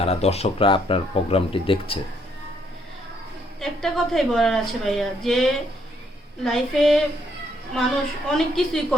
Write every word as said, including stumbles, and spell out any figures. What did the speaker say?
যারা দর্শকরা আপনার প্রোগ্রামটি দেখছে? একটা কথাই বলার আছে ভাইয়া, যে লাইফে মানুষ অনেক কিছুই।